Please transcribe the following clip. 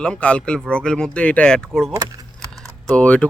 কালকের ভ্লগের মধ্যে এটা অ্যাড করব। তো এটুকু।